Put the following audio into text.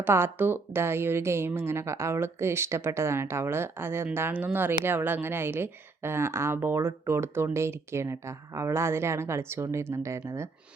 പാത്തു ദാ ഈ ഒരു ഗെയിം ഇങ്ങനെ അവൾക്ക് ഇഷ്ടപ്പെട്ടതാണ് കേട്ടോ. അവൾ അത് എന്താണെന്നൊന്നും അറിയില്ല, അവൾ അങ്ങനെ അതിൽ ആ ബോൾ ഇട്ട് കൊടുത്തുകൊണ്ടേ ഇരിക്കുകയാണ് കേട്ടോ. അവൾ അതിലാണ് കളിച്ചുകൊണ്ടിരുന്നുണ്ടായിരുന്നത്.